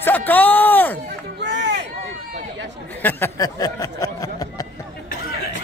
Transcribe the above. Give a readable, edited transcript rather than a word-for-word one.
Sucker!